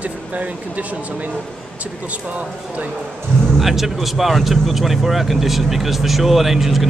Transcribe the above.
Different varying conditions. I mean, typical Spa day. And typical Spa and typical 24-hour conditions, because for sure an engine's going